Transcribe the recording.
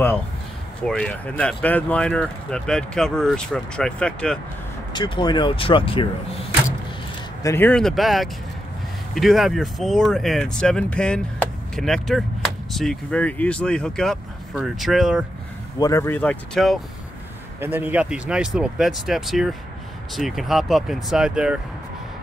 Well for you. And that bed liner, that bed cover is from Trifecta 2.0 Truck Hero. Then here in the back, you do have your 4 and 7 pin connector, so you can very easily hook up for your trailer, whatever you'd like to tow. And then you got these nice little bed steps here, so you can hop up inside there.